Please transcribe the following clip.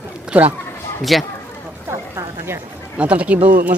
Która? Gdzie? No tam taki był, może.